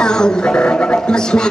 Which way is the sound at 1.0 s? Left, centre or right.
Centre.